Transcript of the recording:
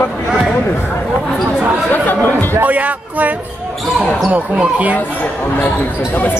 Oh yeah, Clamps. Come on, come on, come on, Ken.